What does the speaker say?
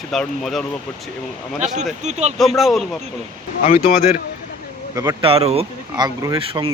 দারুণ মজা অনুভব করছি এবং আমাদের সাথে তোমরাও অনুভব করো। আমি তোমাদের ব্যাপারটা আরও আগ্রহের সঙ্গে।